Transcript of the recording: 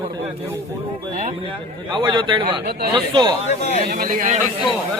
આવો જો ત્રણ વાર. 600, 600.